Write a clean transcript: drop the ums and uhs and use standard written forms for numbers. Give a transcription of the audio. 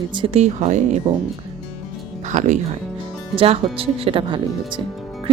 ইচ্ছেতেই হয় এবং ভালোই হয়, যা হচ্ছে সেটা ভালোই হচ্ছে।